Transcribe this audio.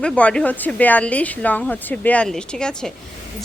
Body হচ্ছে 42, long হচ্ছে 42, ঠিক আছে?